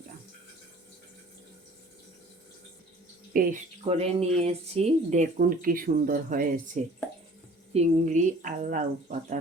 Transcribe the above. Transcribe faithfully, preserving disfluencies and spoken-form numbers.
Paste করে নিয়েছি, দেখুন কি সুন্দর হয়েছে চিংড়ি আর লাউ পাতা।